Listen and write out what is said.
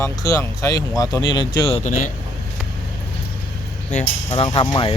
วางเครื่องใช้หัวตัวนี้เรนเจอร์ตัวนี้ นี่กำลังทำใหม่